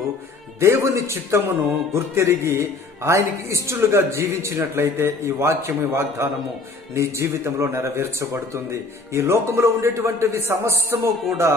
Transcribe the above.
దేవుని చిత్తమును గుర్తెరిగి ఆయనకి ఇష్టలుగా జీవించినట్లయితే ఈ వాక్యము, ఈ వాగ్దానము నీ జీవితంలో నెరవేర్చబడుతుంది. ఈ లోకంలో ఉండేటువంటివి సమస్తము కూడా.